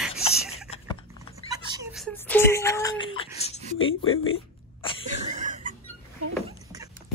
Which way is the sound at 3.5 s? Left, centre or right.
Centre.